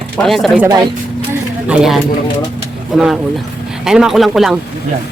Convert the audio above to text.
Ayan, sabay-sabay. Ayan. Yung mga kulang. Ayan, mga kulang-kulang.